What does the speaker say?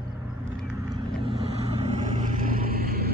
(no speech)